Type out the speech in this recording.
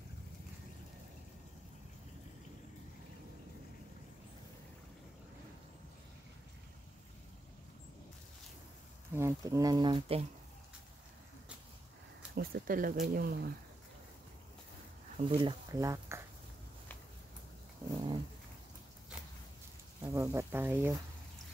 Ayan, tignan natin. Gusto talaga yung mga bulaklak. Ayan. Pababa tayo.